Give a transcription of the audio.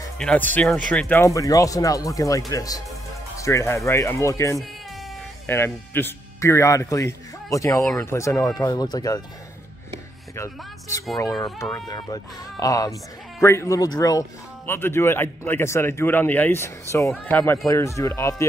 You're not staring straight down, but you're also not looking like this straight ahead, right? I'm looking and I'm just periodically looking all over the place. I know I probably looked like a squirrel or a bird there, but great little drill. Love to do it. Like I said, I do it on the ice, so have my players do it off the